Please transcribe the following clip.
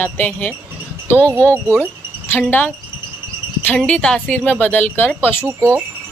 आते हैं तो वो गुड़ ठंडी तासीर में बदलकर पशु को।